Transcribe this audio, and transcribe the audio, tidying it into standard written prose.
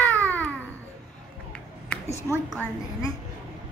よし、もう一個あるんだよね。